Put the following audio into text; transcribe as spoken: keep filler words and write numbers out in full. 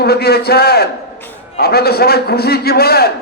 দিয়েছেন। আপনারা তো সবাই খুশি, কি বলেন?